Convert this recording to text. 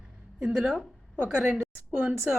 ఇందులో ఒక 2 స్పూన్స్.